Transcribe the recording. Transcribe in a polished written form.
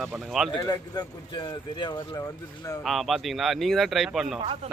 பண்ணுங்க. வாழ்த்துக்கள். டைலாக் தான் கொஞ்சம் சரியா வரல, வந்துட்டுன்னா. பார்த்தீங்களா, நீங்கள் தான் ட்ரை பண்ணணும்.